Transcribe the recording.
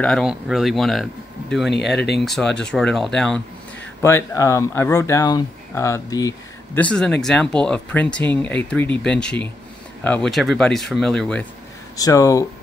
I don't really want to do any editing, so I just wrote it all down. But I wrote down this is an example of printing a 3D Benchy, which everybody's familiar with. So.